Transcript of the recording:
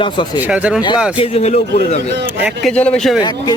আছে। 4.5 মণ plus. KG হলেও উপরে যাবে। 1 কেজি হলে বেশি হবে। 1 কেজি।